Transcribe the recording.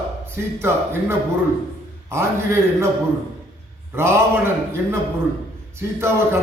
சீதா என்ன பொருள்? ஆஞ்சநேயர் என்ன பொருள்? ராவணன் என்ன பொருள்? சீதாவை.